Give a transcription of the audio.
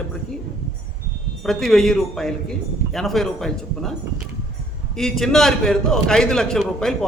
ప్రతి 1000 రూపాయలకి 80 రూపాయలు చొప్పున ఈ చిన్నారి పేరుతో ఒక 5 లక్షల రూపాయలు.